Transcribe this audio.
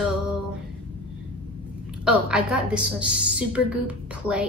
Oh, I got this one, Supergoop Play.